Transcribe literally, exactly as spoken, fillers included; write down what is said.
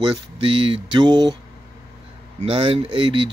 With the dual nine eighty.